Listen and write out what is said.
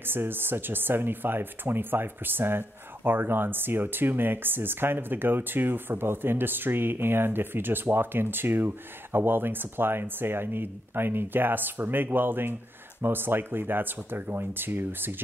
Mixes such as 75-25% argon CO2 mix is kind of the go-to for both industry, and if you just walk into a welding supply and say, I need gas for MIG welding, most likely that's what they're going to suggest.